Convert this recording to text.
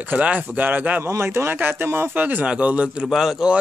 Cause I forgot I got them. I'm like, don't I got them motherfuckers? And I go look through the box, like, oh, I